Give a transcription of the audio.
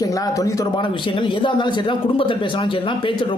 ஓகேங்களா? தொழில் தொடர்பான விஷயங்கள் எதாக இருந்தாலும் சரிதான், குடும்பத்தில் பேசினாலும் சரிதான், பேச்சில்.